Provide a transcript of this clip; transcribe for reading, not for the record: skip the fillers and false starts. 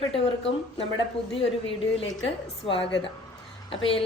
പ്രിയപ്പെട്ടവർക്കും നമ്മുടെ പുതിയൊരു വീഡിയോയിലേക്ക് സ്വാഗതം. അപ്പോൾ.